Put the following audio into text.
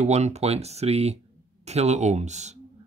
1.3 kiloohms.